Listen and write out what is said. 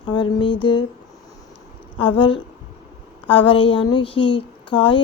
அவர் மீது அவரை அணுகி காய.